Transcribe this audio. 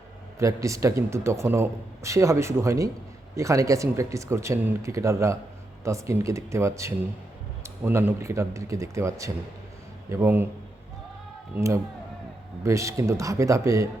প্র্যাকটিসটা কিন্তু তখনও সেভাবে শুরু হয়নি। এখানে ক্যাচিং প্র্যাকটিস করছেন ক্রিকেটাররা, তাসকিনকে দেখতে পাচ্ছেন, অন্যান্য ক্রিকেটারদেরকে দেখতে পাচ্ছেন এবং বেশ কিন্তু ধাপে ধাপে।